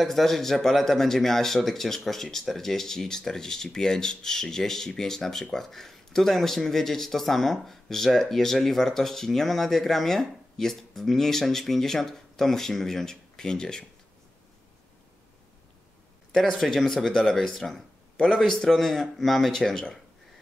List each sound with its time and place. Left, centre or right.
0.0 s speech: centre
16.3 s speech: centre